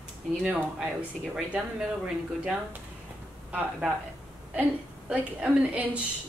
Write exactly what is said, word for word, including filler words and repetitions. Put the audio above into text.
And you know, I always take it right down the middle. We're gonna go down uh, about an like I'm an inch.